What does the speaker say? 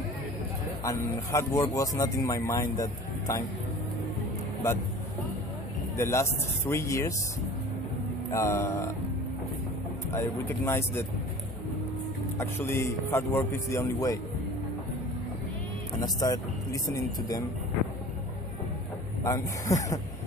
And hard work was not in my mind that time. But the last 3 years, I recognized that actually hard work is the only way. And I started listening to them. And